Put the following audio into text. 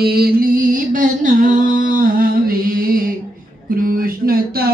બનાવે કૃષ્ણ.